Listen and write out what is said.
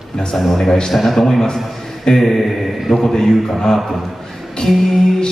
皆さんにお願いしたいなと思います。どこで言うかなって。